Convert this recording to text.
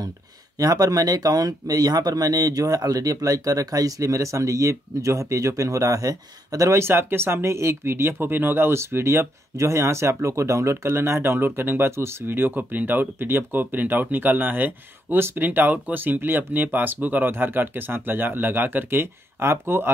यहाँ पर मैंने जो है ऑलरेडी अप्लाई कर रखा है, इसलिए मेरे सामने ये जो है पेज ओपन हो रहा है। अदरवाइज आपके सामने एक PDF open होगा, उस PDF जो है यहाँ से आप लोग को डाउनलोड कर लेना है। डाउनलोड करने के बाद उस वीडियो को print out, PDF को प्रिंट आउट निकालना है। उस प्रिंट आउट को सिंपली अपने पासबुक और आधार कार्ड के साथ लगा करके आपको।